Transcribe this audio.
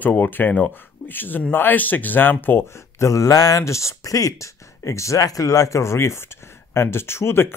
Volcano, which is a nice example. The land split exactly like a rift, and through the